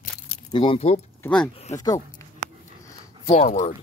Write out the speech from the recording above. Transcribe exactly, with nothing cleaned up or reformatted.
You going poop? Come on, let's go. Forward.